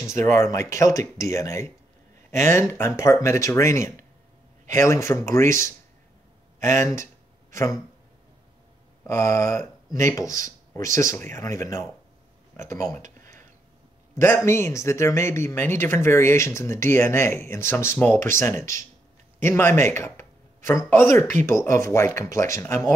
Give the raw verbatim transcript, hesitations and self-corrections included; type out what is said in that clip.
There are in my Celtic D N A, and I'm part Mediterranean, hailing from Greece and from uh, Naples or Sicily. I don't even know at the moment. That means that there may be many different variations in the D N A in some small percentage in my makeup from other people of white complexion. I'm